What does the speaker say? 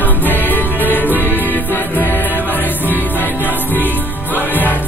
Med det nu för bröder vad det skriker jag skrik.